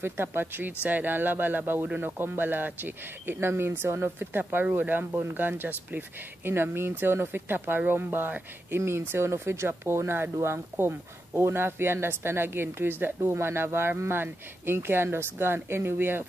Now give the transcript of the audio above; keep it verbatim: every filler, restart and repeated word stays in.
Fi tap a street side and laba laba we do no cumberlachi. It no mean so no fi tap a road and bun ganja spliff. It no mean so no fi tap a rum bar. It mean so no fi drop on a do and come. Oh, now if you understand again too is that the woman of our man in can just gone anywhere.